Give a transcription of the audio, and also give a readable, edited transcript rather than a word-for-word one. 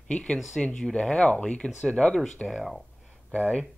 He can send you to hell. He can send others to hell. Okay?